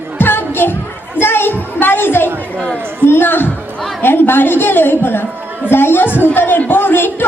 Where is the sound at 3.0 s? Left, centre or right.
Left.